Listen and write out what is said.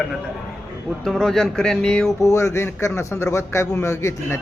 करण्यात आलेली आहे. उत्तमराव जानकर यांनी उपवर्गीकरणासंदर्भात काय भूमिका घेतली नाही?